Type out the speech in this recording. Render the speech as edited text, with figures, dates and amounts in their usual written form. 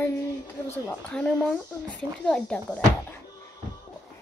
And there was a rock climbing one. I seem to be like dog got it.